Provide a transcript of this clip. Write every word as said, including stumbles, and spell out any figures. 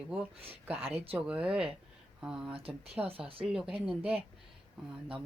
그리고 그 아래쪽을 어, 좀 튀어서 쓰려고 했는데 어, 너무.